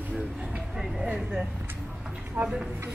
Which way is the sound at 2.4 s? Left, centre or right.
Right.